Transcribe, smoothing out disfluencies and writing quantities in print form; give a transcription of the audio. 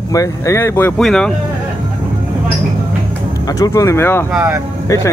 Mai enge buaipui nang a tul tul ni mai a hei.